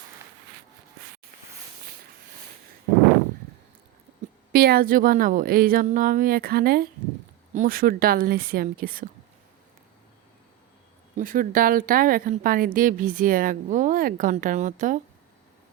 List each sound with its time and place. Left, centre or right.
4.5 s speech: right
11.2 s speech: right